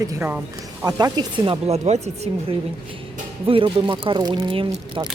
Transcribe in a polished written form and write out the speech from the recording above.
Грам. А так їх ціна була 27 гривень. Вироби макаронні. Так,